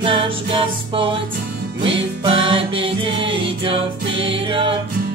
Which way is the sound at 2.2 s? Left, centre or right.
Right.